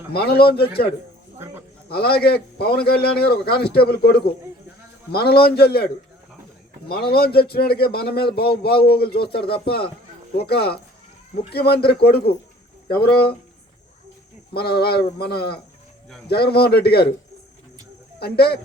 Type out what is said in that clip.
మనలోంచి వచ్చాడు. అలాగే పవన్ కళ్యాణ్ గారు ఒక కానిస్టేబుల్ కొడుకు, మనలోంచి వెళ్ళాడు. మనలోంచి వచ్చినాడికే మన మీద బాగోగులు చూస్తాడు తప్ప ఒక ముఖ్యమంత్రి కొడుకు ఎవరో మన జగన్మోహన్ రెడ్డి గారు అంటే.